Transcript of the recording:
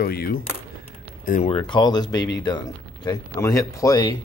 You, and then we're gonna call this baby done. Okay, I'm gonna hit play.